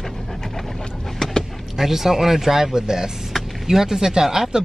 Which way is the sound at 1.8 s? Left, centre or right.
Centre.